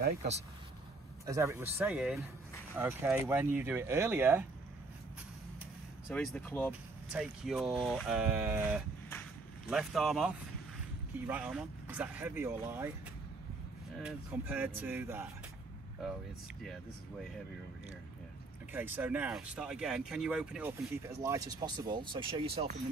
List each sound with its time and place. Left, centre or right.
0.0 s speech: right
1.2 s speech: centre
6.0 s speech: centre
14.0 s speech: centre
18.7 s speech: centre